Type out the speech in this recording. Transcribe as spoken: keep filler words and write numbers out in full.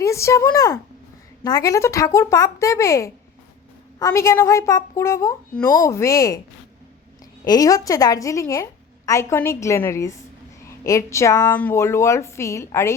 যাবো না? না গেলে তো ঠাকুর পাপ দেবে। আমি কেন ভাই পাপ কুড়োবো? No way. এই হচ্ছে দার্জিলিংয়ের আইকনিক গ্লেনারিস। এর charm, old world feel আর এই।